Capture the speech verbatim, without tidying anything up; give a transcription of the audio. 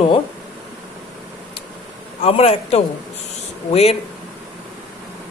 আমরা একটা ওয়ের।